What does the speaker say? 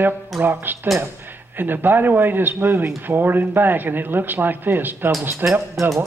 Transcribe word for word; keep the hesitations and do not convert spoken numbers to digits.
Rock, step. And the body weight is moving forward and back, and it looks like this. Double step, double.